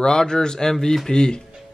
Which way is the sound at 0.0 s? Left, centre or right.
Centre.